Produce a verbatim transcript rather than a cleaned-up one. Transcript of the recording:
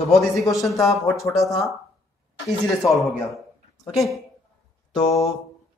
तो बहुत easy question था, बहुत छोटा था, इजीली सॉल्व हो गया। ओके, तो।